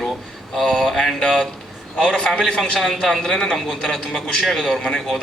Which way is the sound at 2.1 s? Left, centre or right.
Left.